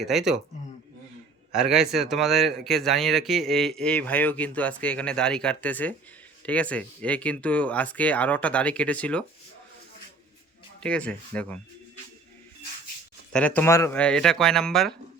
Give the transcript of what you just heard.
তাই তো? আর গাইস, তোমাদেরকে জানিয়ে রাখি, এই এই ভাইও কিন্তু আজকে এখানে দাড়ি কাটতেছে, ঠিক আছে? এ কিন্তু আজকে আরও একটা দাড়ি কেটেছিল, ঠিক আছে? দেখুন, তাহলে তোমার এটা কয় নাম্বার?